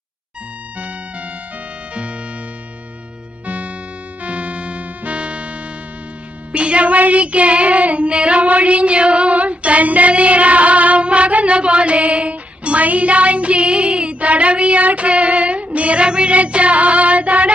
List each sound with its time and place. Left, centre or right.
0.8 s music: right
3.4 s music: right
6.5 s child singing: right